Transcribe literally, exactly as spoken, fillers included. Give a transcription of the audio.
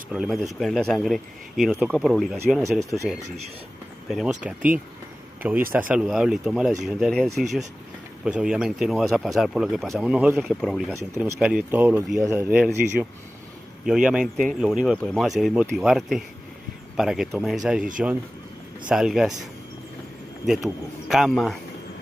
Problemas de azúcar en la sangre, y nos toca por obligación hacer estos ejercicios. Esperemos que a ti, que hoy estás saludable y tomas la decisión de hacer ejercicios, pues obviamente no vas a pasar por lo que pasamos nosotros, que por obligación tenemos que salir todos los días a hacer ejercicio. Y obviamente lo único que podemos hacer es motivarte para que tomes esa decisión, salgas de tu cama.